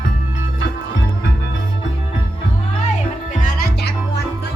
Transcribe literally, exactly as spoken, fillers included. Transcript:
โอ้ยมันเป็นอาณาจักรมวน